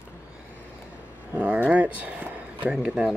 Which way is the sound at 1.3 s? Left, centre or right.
Centre.